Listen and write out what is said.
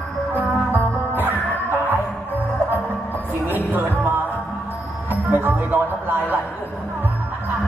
ตาย ชีวิตเกิดมา ไม่เคยนอนน้ำลายไหลเลย